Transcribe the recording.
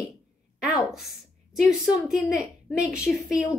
else. Do something that makes you feel